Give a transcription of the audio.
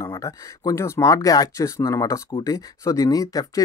అనమాట. కొంచెం స్మార్ట్గా యాక్ట్ చేస్తుంది అనమాట స్కూటీ. సో దీన్ని థెఫ్ట్.